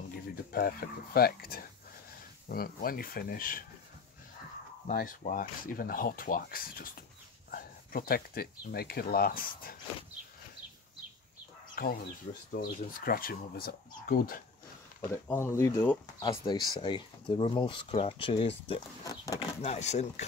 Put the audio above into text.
Give you the perfect effect. When you finish, nice wax, even hot wax, just protect it, make it last. Colors, restorers and scratch removers are good, but they only do as they say. They remove scratches, they make it nice and